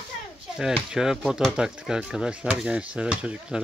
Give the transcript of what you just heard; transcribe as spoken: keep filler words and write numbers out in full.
Evet, köye pota taktık arkadaşlar, gençlere, çocuklara.